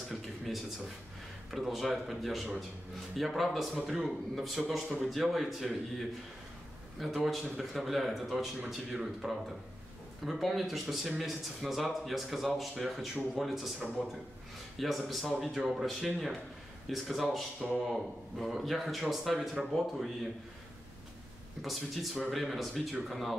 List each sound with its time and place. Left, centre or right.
0.1 s a sound: centre
1.5 s speech: centre
21.5 s speech: centre